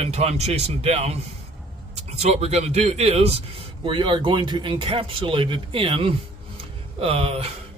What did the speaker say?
Time chasing down. So what we're going to do is we are going to encapsulate it in.